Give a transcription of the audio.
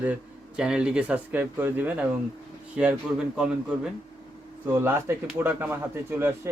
চ্যানেলটিকে সাবস্ক্রাইব করে দিবেন এবং শেয়ার করবেন, কমেন্ট করবেন। তো লাস্ট একটি প্রোডাক্ট আমার হাতে চলে আসছে।